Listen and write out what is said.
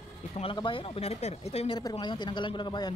Ito nga lang kabayan, oh, pinarepair. Ito yung nirepair ko ngayon, tinanggalan ko lang kabayan.